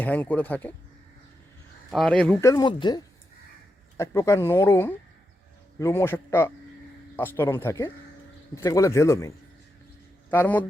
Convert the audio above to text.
Hang করে থাকে। আর এই রুটের মধ্যে এক প্রকার নরম লোমশ একটা আস্তরণ থাকে, যেটাকে বলে ভেলোমিন। তার মধ্যে।